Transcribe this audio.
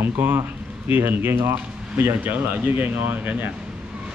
Không có ghi hình ghe ngo. Bây giờ trở lại với ghe ngo cả nhà.